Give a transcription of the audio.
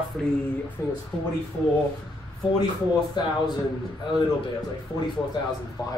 Roughly, I think it's 44,000, a little bit. It was like 44,500.